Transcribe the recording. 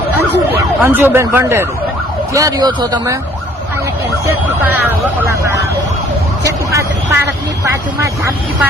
અંજુબેન. અંજુબેન ભંડેરી. ક્યાં રહ્યો છો તમે? શેતી પાર્કની બાજુમાં, જાનકી.